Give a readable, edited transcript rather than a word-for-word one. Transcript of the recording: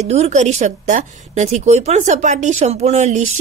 દૂર કરી શકતા નથી. કોઈ પણ સપાટી સંપૂર્ણ લીસી.